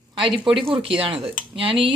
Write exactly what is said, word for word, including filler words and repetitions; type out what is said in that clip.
അരിപ്പൊടി കുറുക്കിയതാണത്. ഞാൻ ഈ